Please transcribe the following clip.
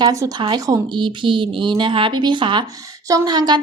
การสุดท้ายของ EP นี้นะคะพี่ๆคะช่องทางการ